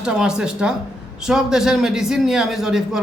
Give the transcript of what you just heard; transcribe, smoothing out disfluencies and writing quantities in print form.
আমার চেষ্টা। সব দেশের মেডিসিন নিয়ে আমি জরিপ করব।